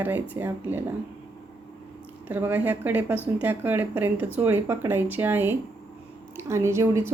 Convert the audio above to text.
करायचे आपल्याला. तर बघा, ह्या कडेपासून त्या कडेपर्यंत चोळी पकडायची आहे आणि जेवढी.